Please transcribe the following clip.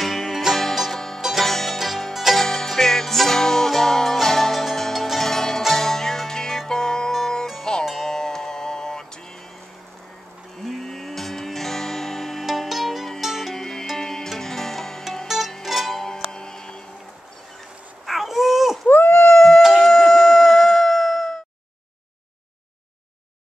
Been so long, you keep on haunting me. Ow!